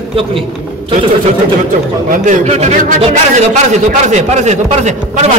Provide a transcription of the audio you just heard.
옆구리. 저쪽, 저쪽, 저쪽. 안 돼요. 더 빠르세요, 더 빠르세요, 더 빠르세요, 빠르세요, 더 빠르세요. 빠르면.